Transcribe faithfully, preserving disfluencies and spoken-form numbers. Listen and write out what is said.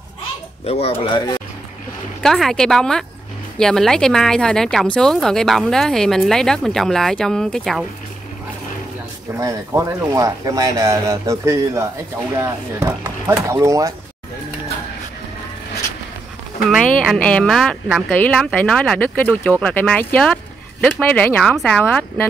Để qua lại. Có hai cây bông á. Giờ mình lấy cây mai thôi để trồng xuống, còn cây bông đó thì mình lấy đất mình trồng lại trong cái chậu. Cây mai này khó lấy luôn à. Cây mai là, là từ khi là ấy chậu ra như vậy đó, hết chậu luôn á. Mấy anh em á làm kỹ lắm, tại nói là đứt cái đuôi chuột là cây mai chết, đứt mấy rễ nhỏ không sao hết nên.